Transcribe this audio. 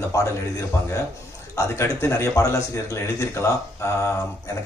இந்த பாடல் எழுதியிருப்பாங்க. அதுக்கடுத்து நிறைய பாடலாசிரியர்கள் எழுதியிருக்கலாம். எனக்கு.